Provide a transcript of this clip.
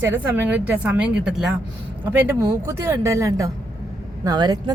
ചില സമയങ്ങളിൽ സമയം കിട്ടത്തില്ല. അപ്പോൾ എന്റെ മൂക്കുത്തി കണ്ടല്ലോ, നവരത്ന.